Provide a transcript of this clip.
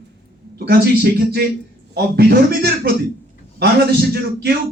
তো কাজেই সেই ক্ষেত্রে বিধর্মীদের প্রতি বাংলাদেশের জন্য কেউ।